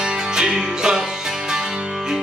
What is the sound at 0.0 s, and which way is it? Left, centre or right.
Music, centre.